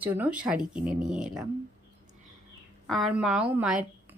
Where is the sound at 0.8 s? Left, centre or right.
Right.